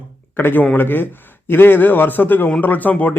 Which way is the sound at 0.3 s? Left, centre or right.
Left.